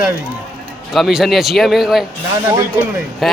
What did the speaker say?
આવી ગઈ. કમિશન છીએ અમે કોઈ? ના ના, બિલકુલ નહીં.